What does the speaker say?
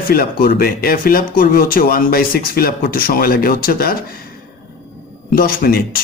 Fill up করবে। এ fill up করবে হচ্ছে 1/6 ফিল আপ করতে সময় লাগে হচ্ছে তার 10 মিনিট।